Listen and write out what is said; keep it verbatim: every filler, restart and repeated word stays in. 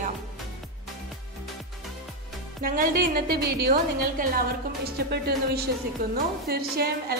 ഞങ്ങളുടെ ഇന്നത്തെ വീഡിയോ നിങ്ങൾക്കെല്ലാവർക്കും ഇഷ്ടപ്പെട്ടു എന്ന് വിശ്വസിക്കുന്നു. തീർച്ചയായും.